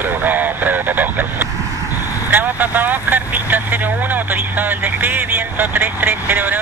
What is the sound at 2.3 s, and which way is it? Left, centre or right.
Vehicle, right.